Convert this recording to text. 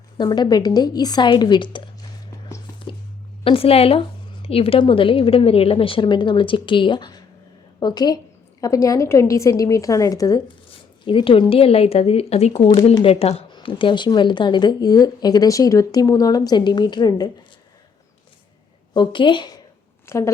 നമ്മുടെ ബെഡിന്റെ ഈ side width മനസ്സിലായല്ലോ? ഇവിടെ മുതൽ ഇവിടം വരെയുള്ള മെഷർമെൻറ്റ് നമ്മൾ ചെക്ക് ചെയ്യുക. ഓക്കെ, അപ്പോൾ ഞാൻ 20 സെൻറ്റിമീറ്ററാണ് എടുത്തത്. ഇത് 20 അല്ല, ഇത് അതിൽ കൂടുതലുണ്ട് കേട്ടോ. അത്യാവശ്യം വലുതാണിത്. ഇത് ഏകദേശം 23ഓളം സെൻറ്റിമീറ്റർ ഉണ്ട്. ഓക്കെ, കണ്ടല്ലോ.